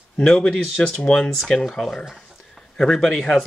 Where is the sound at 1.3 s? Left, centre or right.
Centre.